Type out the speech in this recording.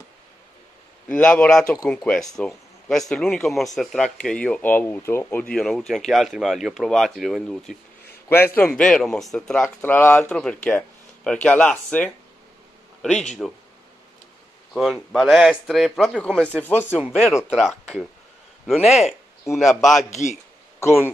lavorato con questo. Questo è l'unico monster truck che io ho avuto. Oddio, ne ho avuti anche altri, ma li ho provati, li ho venduti. Questo è un vero monster truck, tra l'altro, perché? Perché ha l'asse rigido, con balestre, proprio come se fosse un vero truck. Non è una buggy con